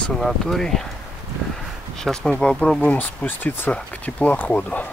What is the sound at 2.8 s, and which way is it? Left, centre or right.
Speech, left.